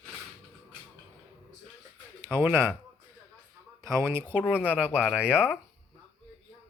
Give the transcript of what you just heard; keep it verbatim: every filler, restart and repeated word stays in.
다온아, 다온이 코로나라고 알아요?